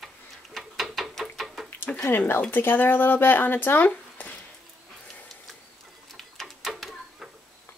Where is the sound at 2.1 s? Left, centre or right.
Left.